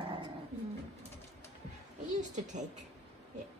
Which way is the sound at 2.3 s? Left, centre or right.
Right.